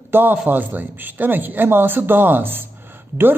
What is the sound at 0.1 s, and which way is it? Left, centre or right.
A man's voice, right.